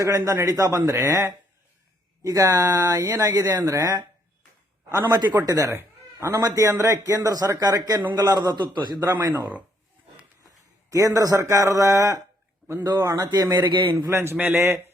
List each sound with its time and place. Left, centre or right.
0.0 s a man's voice: right
5.0 s a man's voice: right
5.5 s speech: right
5.7 s a man's voice: right
9.3 s a man's voice: right
10.9 s a man's voice: right
13.7 s a man's voice: right
14.1 s a man's voice: right